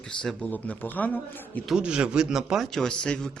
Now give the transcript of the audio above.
Все було б непогано. І тут вже видно патіо, ось цей.